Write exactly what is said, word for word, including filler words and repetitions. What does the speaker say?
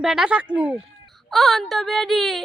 বেটা থাকমু। অহন তো বেডি।